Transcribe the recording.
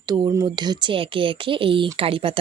তো ওর মধ্যে হচ্ছে একে একে এই কারি পাতা।